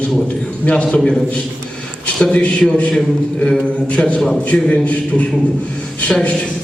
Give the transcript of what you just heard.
Złotych. Miasto Mielec 48, Przecław 9, Tuszów 6.